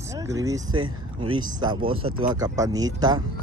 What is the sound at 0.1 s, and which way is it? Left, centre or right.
Speech, centre.